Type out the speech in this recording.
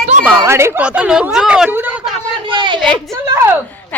বাবারে কত লোকজন।